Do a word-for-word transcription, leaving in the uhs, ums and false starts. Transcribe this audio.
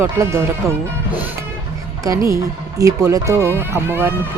చోట్ల దొరకవు. కానీ ఈ పూలతో అమ్మవారిని.